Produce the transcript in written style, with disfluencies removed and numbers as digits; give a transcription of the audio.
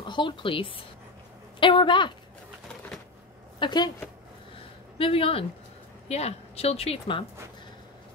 Hold please. And we're back. Okay. Moving on. Yeah, chilled treats, Mom.